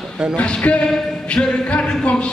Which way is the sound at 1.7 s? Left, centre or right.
Left.